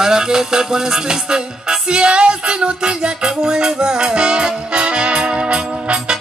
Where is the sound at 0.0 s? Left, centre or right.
Centre.